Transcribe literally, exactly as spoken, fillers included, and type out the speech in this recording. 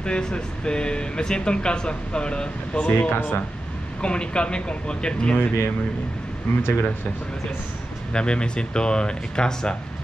Este, me siento en casa, la verdad. Puedo Sí, casa. Comunicarme con cualquier cliente. Muy bien, muy bien. Muchas gracias. Gracias. También me siento en casa.